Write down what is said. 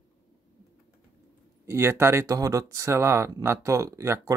Je tady toho docela na to, jak